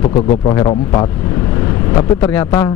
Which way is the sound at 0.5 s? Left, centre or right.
Centre.